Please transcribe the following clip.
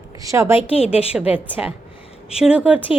সবাইকে ঈদের শুভেচ্ছা। শুরু করছি।